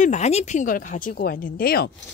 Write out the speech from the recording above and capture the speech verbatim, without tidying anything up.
많이 핀 걸 가지고 왔는데요.